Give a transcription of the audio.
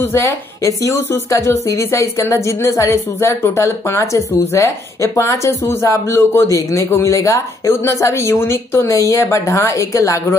है। ये CU shoes का जो सीरीज है इसके अंदर जितने सारे शूज है टोटल 5 शूज है। ये 5 शूज आप लोगों को देखने को मिलेगा। ये उतना सा भी यूनिक तो नहीं है, बट हाँ एक लग।